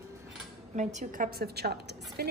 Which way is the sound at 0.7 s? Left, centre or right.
Right.